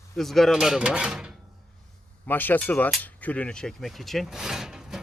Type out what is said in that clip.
Izgaraları var. Maşası var külünü çekmek için.